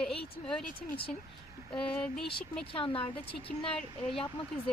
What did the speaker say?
Eğitim, öğretim için değişik mekanlarda çekimler yapmak üzere.